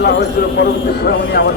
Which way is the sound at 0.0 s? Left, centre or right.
Left.